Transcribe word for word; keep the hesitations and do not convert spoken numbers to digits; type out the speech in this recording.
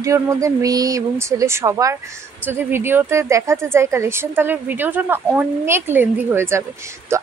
ভিডিওর মধ্যে মেয়ে এবং ছেলে সবার যদি ভিডিওতে দেখাতে যাই কালেকশন, তাহলে ভিডিওটা না অনেক লেন্দি হয়ে যাবে। তো।